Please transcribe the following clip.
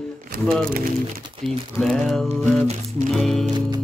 Fully developed knee.